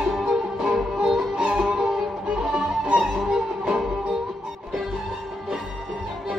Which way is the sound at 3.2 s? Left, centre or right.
Centre.